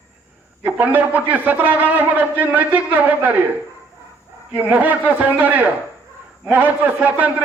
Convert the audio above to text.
की पंढरपूरची 17 गावामध्ये आमची नैतिक जबाबदारी आहे की मोहोळचं सौंदर्य, मोहोळचं स्वातंत्र्य.